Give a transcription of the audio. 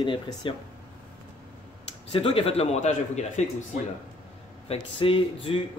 D'impression. C'est toi qui as fait le montage infographique aussi, là. Fait que c'est du